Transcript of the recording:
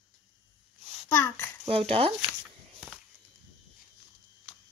Bug. Well done.